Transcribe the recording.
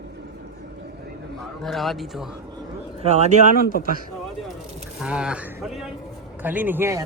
રવા દીધો, રવા દેવાનો ને પપ્પા. હા, ખાલી નહીં.